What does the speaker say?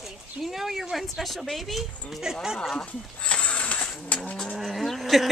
You know you're one special baby? Yeah.